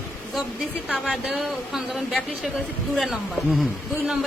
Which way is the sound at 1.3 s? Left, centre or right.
Centre.